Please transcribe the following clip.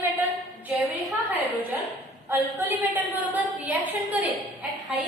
Metal. ज्यावेळी हा hydrogen alkali metal बरोबर रिॲक्शन करेल ॲट हायर.